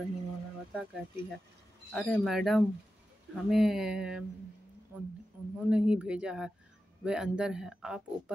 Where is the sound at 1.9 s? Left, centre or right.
Centre.